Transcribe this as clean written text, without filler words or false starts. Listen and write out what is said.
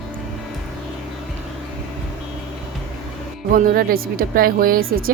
বন্ধুরা, রেসিপিটা প্রায় হয়ে এসেছে।